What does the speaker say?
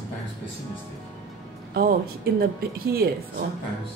Sometimes pessimistic. Oh, he is. Oh. Sometimes.